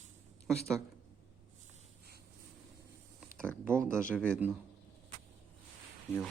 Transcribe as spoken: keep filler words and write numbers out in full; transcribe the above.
Ось так. Так, болт даже видно. Його.